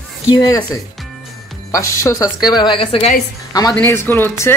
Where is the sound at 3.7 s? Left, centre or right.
Centre.